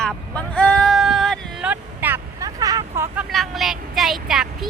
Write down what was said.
บังเอิญรถดับนะคะ ขอกำลังแรงใจจากพี่